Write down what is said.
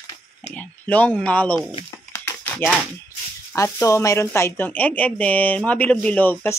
Ayan. Long mallow. Yan. At to, mayroon tayo itong egg-egg din. Mga bilog-bilog. Kasi